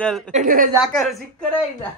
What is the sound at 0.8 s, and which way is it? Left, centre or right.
Speech, centre.